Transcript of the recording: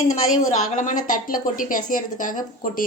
இந்த மாதிரி ஒரு அகலமான தட்டில் கொட்டி பிசையறதுக்காக கொட்டி.